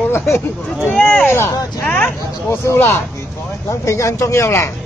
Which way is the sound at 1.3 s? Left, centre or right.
Left.